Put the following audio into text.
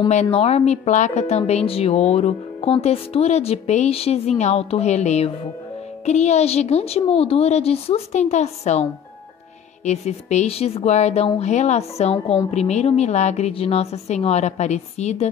Uma enorme placa também de ouro, com textura de peixes em alto relevo, cria a gigante moldura de sustentação. Esses peixes guardam relação com o primeiro milagre de Nossa Senhora Aparecida.